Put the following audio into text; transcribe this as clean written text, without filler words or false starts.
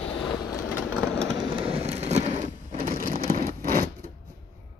(no speech)